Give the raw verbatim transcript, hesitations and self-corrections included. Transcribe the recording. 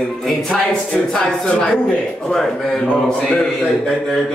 Enticed to, to enticed to, like, do that. Right, man. You know what I'm saying? They, they, they,